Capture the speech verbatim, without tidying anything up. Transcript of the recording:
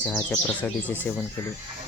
चहाच्या प्रसादीचे सेवन केले.